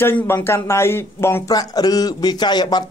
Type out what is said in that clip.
ចេញបង្កាន់ដៃបង់ប្រាក់ឬវិក័យប័ត្រ។